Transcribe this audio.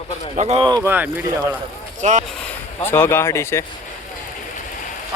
લગો ભાઈ મીડિયા વાળા. 6 ગાહડી છે.